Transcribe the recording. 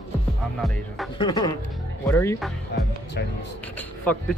I'm not Asian. What are you? I'm Chinese. Fuck the